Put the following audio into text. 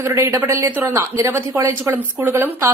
ഇടപെടലിനെ തുടർന്ന് നിരവധി കോളേജുകളും സ്കൂളുകളും.